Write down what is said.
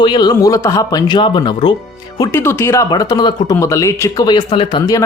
ಗೋಯಲ್ ಮೂಲತಃ ಪಂಜಾಬ್ನವರು. ಹುಟ್ಟಿದ್ದು ತೀರಾ ಬಡತನದ ಕುಟುಂಬದಲ್ಲಿ. ಚಿಕ್ಕ ವಯಸ್ಸಿನಲ್ಲೇ ತಂದೆಯನ್ನ